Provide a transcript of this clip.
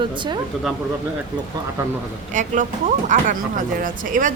হচ্ছে। এটা দাম পড়বে আপনার 1,58,000। 1,58,000। আচ্ছা, এবার।